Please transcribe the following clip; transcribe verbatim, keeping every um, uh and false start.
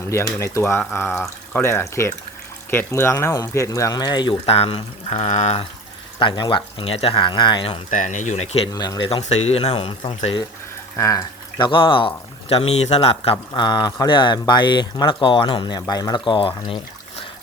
เลี้ยงอยู่ในตัวอ่าเขาเรียกอะไรเขตเขตเมืองนะผมเขตเมืองไม่ได้อยู่ตามอ่าต่างจังหวัดอย่างเงี้ยจะหาง่ายนะผมแต่อันนี้อยู่ในเขตเมืองเลยต้องซื้อนะผมต้องซื้ออ่าแล้วก็จะมีสลับกับอ่าเขาเรียกอะไรใบมะละกอนะผมเนี่ยใบมะละกออันนี้